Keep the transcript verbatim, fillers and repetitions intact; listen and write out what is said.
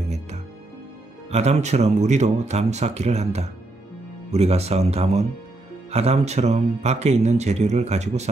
사용했다. 아담처럼 우리도 담 쌓기를 한다. 우리가 쌓은 담은 아담처럼 밖에 있는 재료를 가지고